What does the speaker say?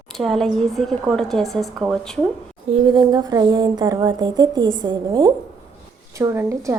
చాలా ఈజీగా కూడా చేసేసుకోవచ్చు. ఈ విధంగా ఫ్రై అయిన తర్వాత అయితే తీసేయడమే. చూడండి.